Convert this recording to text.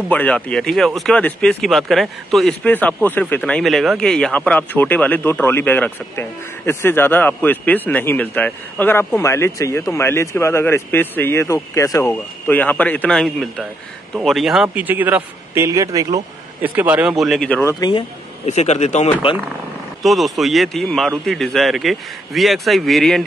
बढ़ जाती है, ठीक है। उसके बाद स्पेस की बात करें तो स्पेस आपको सिर्फ इतना ही मिलेगा कि यहाँ पर आप छोटे वाले 2 ट्रॉली बैग रख सकते हैं, इससे ज़्यादा आपको स्पेस नहीं मिलता है। अगर आपको माइलेज चाहिए तो माइलेज के बाद अगर स्पेस चाहिए तो कैसे होगा, तो यहाँ पर इतना ही मिलता है। तो और यहाँ पीछे की तरफ टेलगेट देख लो, इसके बारे में बोलने की ज़रूरत नहीं है, इसे कर देता हूँ मैं बंद। तो दोस्तों ये थी मारुति डिज़ायर के VXI variant.